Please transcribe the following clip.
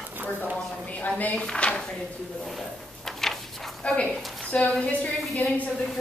work along with me. I may have printed too little, but. Okay, so the history and beginnings of the